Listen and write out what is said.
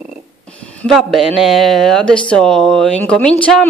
Va bene, adesso incominciamo.